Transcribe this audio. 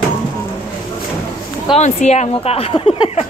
Kaon siya mo kaon.